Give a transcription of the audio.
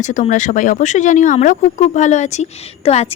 আছো তোমরা সবাই অবশ্যই জানিও, আমরাও খুব খুব ভালো আছি। তো আজকে